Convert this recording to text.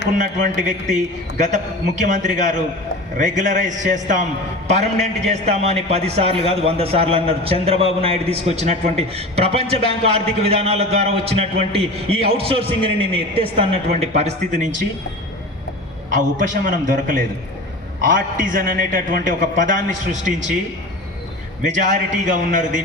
ఉన్నటువంటి వ్యక్తి గత ముఖ్యమంత్రి గారు రెగ్యులరైజ్ చేస్తాం, పర్మనెంట్ చేస్తామని 10 సార్లు కాదు 100 సార్లు అన్నారు. చంద్రబాబు నాయుడు తీసుకొచ్చినటువంటి ప్రపంచ బ్యాంకు ఆర్థిక విధానాల ద్వారా వచ్చినటువంటి ఈ అవుట్సోర్సింగ్ని నేను ఎత్తేస్తాన్నటువంటి పరిస్థితి నుంచి ఆ ఉపశమనం దొరకలేదు. ఆర్టిజన్ అనేటటువంటి ఒక పదాన్ని సృష్టించి మెజారిటీగా ఉన్నారు.